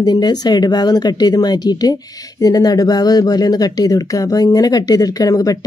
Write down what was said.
ഇതിന്റെ സൈഡ് ഭാഗം ഒന്ന് കട്ട് ചെയ്ത് മാറ്റിയിട്ട് ഇതിന്റെ നടുഭാഗം ഇതുപോലെ ഒന്ന് കട്ട് ചെയ്ത് കൊടുക്കുക. അപ്പോൾ ഇങ്ങനെ കട്ട് ചെയ്തെടുക്കുക നമുക്ക് പെട്ടെന്ന്.